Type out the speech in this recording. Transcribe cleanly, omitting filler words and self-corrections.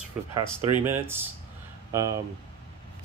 For the past 3 minutes.